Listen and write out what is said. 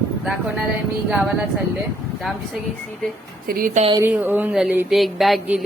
दाखवणार आहे. मी गावाला चाललोय. तर आमची सगळी इथे सर्व तयारी होऊन झाली. इथे एक बॅग गेली.